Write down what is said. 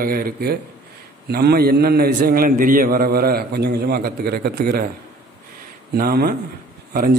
இருக்குது. நம்ம என்னென்ன விஷயங்களும் தெரிய வர வர கொஞ்சம் கொஞ்சமாக கற்றுக்கிற நாம் வரைஞ்சி.